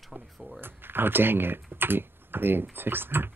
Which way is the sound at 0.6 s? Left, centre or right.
Right.